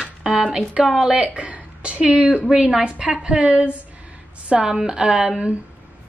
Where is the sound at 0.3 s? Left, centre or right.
Right.